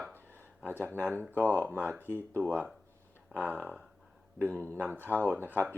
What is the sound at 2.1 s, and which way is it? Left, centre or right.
Speech, left.